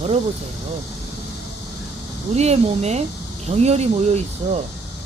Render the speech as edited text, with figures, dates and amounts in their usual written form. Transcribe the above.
걸어보세요. 우리의 몸에 경혈이 모여 있어.